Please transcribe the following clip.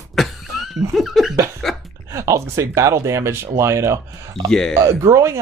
I was going to say battle damage Lion-O. Yeah. Growing